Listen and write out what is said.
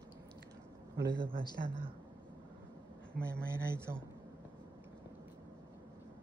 お留守番したな。お前も偉いぞ。